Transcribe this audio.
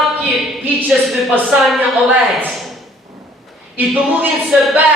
Під час випасання овець. І тому він себе